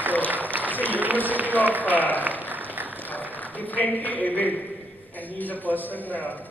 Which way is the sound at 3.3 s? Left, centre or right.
Left.